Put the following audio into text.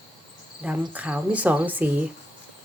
ดำขาวมีสองสี